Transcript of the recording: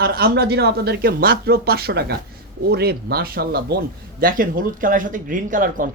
আর আমরা দিলাম আপনাদেরকে মাত্র 500 টাকা। ওরে মাশাআল্লাহ বোন, দেখেন হলুদ কালারের সাথে গ্রিন কালার।